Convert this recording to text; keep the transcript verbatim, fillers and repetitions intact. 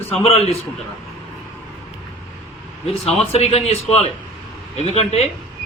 సంబరాలు చేసుకుంటారా? మీరు సంవత్సరీకం చేసుకోవాలి. ఎందుకంటే.